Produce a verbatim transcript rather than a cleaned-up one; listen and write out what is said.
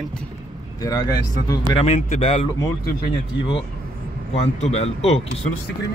Raga, è stato veramente bello, molto impegnativo. Quanto bello. Oh, chi sono sti criminali?